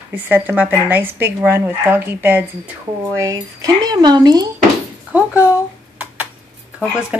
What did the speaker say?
We set them up in a nice big run with doggy beds and toys. Come here, Mommy. Coco. Coco's going